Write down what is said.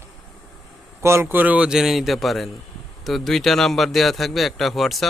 Call করেও জেনে নিতে পারেন। তো দুইটা নাম্বার দেওয়া থাকবে, একটা হোয়াটসঅ্যাপ।